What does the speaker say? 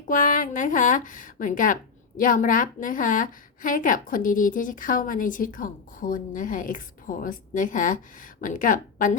กว้างนะคะ เหมือนกับยอมรับนะคะ ให้กับคนดีๆ ที่จะเข้ามาในชีวิตของคุณนะคะ expose นะคะ เหมือนกับปัญ